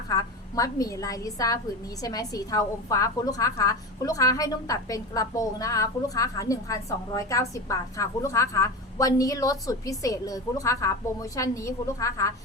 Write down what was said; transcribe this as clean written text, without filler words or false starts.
คะมัดหมี่ลายลิซ่าผืนนี้ใช่ไหมสีเทาอมฟ้าคุณลูกค้าคะคุณลูกค้าให้นุ่มตัดเป็นกระโปรงนะคะ คุณลูกค้าคะ1,290 บาทค่ะ คุณลูกค้าคะวันนี้ลดสุดพิเศษเลยคุณลูกค้าคะโปรโมชั่นนี้คุณลูกค้าคะ